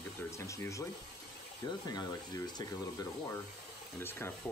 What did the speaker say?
Get their attention usually. The other thing I like to do is take a little bit of water and just kind of pour.